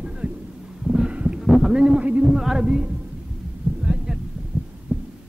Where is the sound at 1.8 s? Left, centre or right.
Centre.